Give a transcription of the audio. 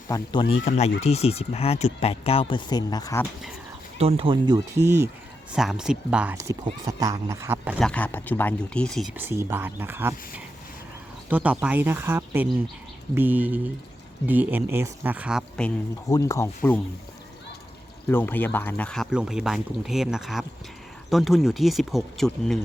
ตอนตัวนี้กำไรอยู่ที่ 45.89%นะครับ ต้นทุนอยู่ที่ 30 บาท 16 สตางค์นะครับ ราคาปัจจุบันอยู่ที่ 44 บาทนะครับ ตัวต่อไปนะครับเป็น BDMS นะครับ เป็นหุ้นของกลุ่มโรงพยาบาลนะครับ โรงพยาบาลกรุงเทพนะครับ ต้นทุนอยู่ที่ 16.1